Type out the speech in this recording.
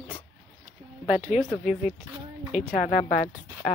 But we used to visit each other, but